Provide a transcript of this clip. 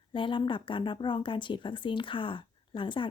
และลำดับการรับรองการฉีดวัคซีนค่ะ หลังจาก